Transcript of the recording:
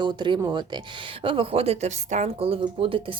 Отримувати. Ви виходите в стан, коли ви будете.